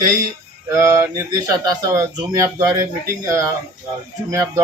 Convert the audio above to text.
तेही निर्देशात असं झूम ॲपद्वारे मिटिंग, झूम ॲपद्वारे.